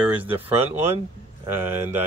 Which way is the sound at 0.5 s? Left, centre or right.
Centre.